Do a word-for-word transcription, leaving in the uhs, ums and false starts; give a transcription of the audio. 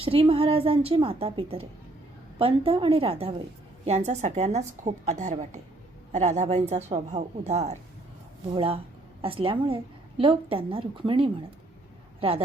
श्री महाराजांची माता पितरे पंत आणि राधाबाई यांचा सगळ्यांनाच खूप आधार वाटे. राधाबाईंचा स्वभाव उदार, भोळा असल्यामुळे लोक त्यांना रुक्मिणी म्हणत. राधा.